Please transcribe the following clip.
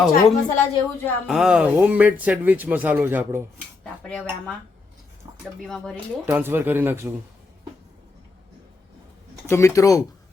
ચાટ મસાલા જેવું જ આમ. હા, હોમમેડ સેન્ડવિચ મસાલો છે આપણો. તો આપણે હવે આમાં ડબ્બીમાં ભરી લઈએ. ટ્રાન્સફર કરી નાખશું. તો મિત્રો.